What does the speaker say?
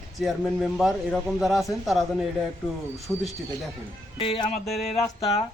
Chairman, member এরকম যারা আছেন তারা যেন এটা একটু সুদৃষ্টিতে দেখেন। এই আমাদের এই রাস্তা।